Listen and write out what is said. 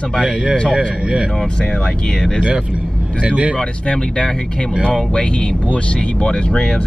Somebody talk to him, you know what I'm saying? Like, yeah, this dude brought his family down here, came a long way. He ain't bullshit. He bought his rims.